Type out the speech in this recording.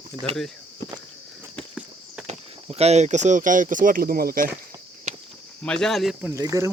धर रे. मग काय कसं वाटलं तुम्हाला काय? मजा आली, पण लय गरम.